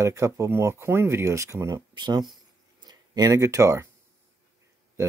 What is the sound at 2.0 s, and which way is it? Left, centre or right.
Speech, right.